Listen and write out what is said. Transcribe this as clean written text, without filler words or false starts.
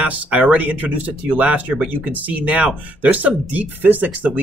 I already introduced it to you last year, but you can see now there's some deep physics that we